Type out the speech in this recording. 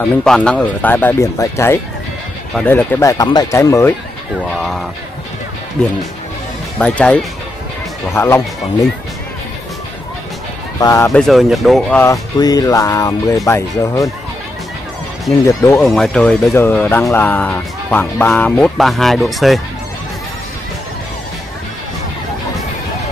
Minh Toàn đang ở tại bãi biển Bãi Cháy và đây là cái bãi tắm Bãi Cháy mới của biển Bãi Cháy của Hạ Long, Quảng Ninh. Và bây giờ nhiệt độ tuy là 17 giờ hơn nhưng nhiệt độ ở ngoài trời bây giờ đang là khoảng 31-32 độ C.